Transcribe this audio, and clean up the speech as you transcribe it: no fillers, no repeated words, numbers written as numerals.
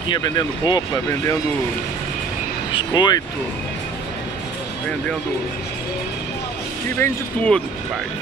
Vendendo roupa, vendendo biscoito, vendendo... Que vende de tudo, pai.